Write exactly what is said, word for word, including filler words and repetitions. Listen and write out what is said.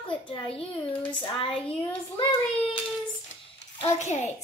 What did I use? I use Lily's. Okay.